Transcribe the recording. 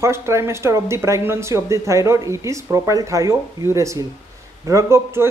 First trimester of the pregnancy of the thyroid, it is propylthiouracil. Drug of choice.